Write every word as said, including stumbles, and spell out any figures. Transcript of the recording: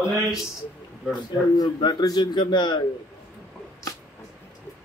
Battery change करने आया है।